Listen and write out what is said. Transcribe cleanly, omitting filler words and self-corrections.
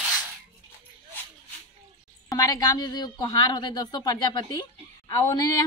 हमारे गांव में जो कुम्हार होते हैं दोस्तों, प्रजापति, और उन्होंने।